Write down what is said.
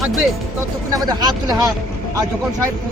থাকবে ততক্ষণ আমাদের হাত তুলে হাত। আর যখন সাহেব।